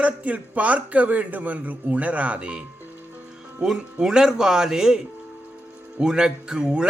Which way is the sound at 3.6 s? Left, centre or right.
Centre.